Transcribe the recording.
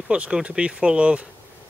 What's going to be full of